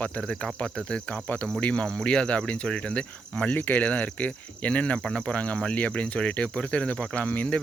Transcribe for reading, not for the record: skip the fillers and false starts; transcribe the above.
காப்பாற்றுறது காப்பாற்ற முடியுமா முடியாதா அப்படின்னு சொல்லிட்டு வந்து மல்லி கையில் தான் இருக்குது. என்னென்ன பண்ண போகிறாங்க மல்லி அப்படின்னு சொல்லிட்டு பொறுத்திருந்து பார்க்கலாம். இந்த.